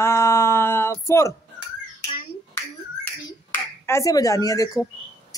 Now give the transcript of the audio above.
4। 1 2 3 4। ऐसे बजानी है, देखो।